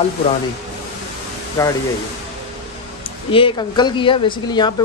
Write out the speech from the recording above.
पुरानी गाड़ी है ये। ये एक अंकल की है बेसिकली, यहाँ पे।